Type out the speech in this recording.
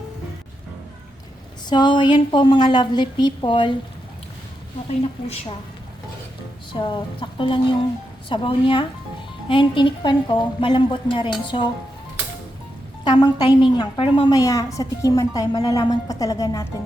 So, ayan po mga lovely people. Okay na po siya. So, sakto lang yung sabaw niya. And tinikpan ko, malambot na rin. So, tamang timing lang. Pero mamaya, sa tikiman tayo, malalaman pa talaga natin.